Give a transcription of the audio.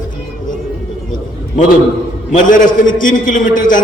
मधून मधल्या रस्त्याने 3 किलोमीटरच्या.